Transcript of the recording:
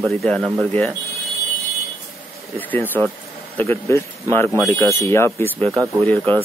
ಇದೆ, ಆ ನಂಬರ್ಗೆ ಸ್ಕ್ರೀನ್ ಶಾಟ್ ತೆಗೆದ್ಬಿಟ್ಟು ಮಾರ್ಕ್ ಮಾಡಿ ಕಳಿಸಿ. ಯಾವ ಪೀಸ್ ಬೇಕಾ ಕೊರಿಯರ್ ಕಳಿಸ್.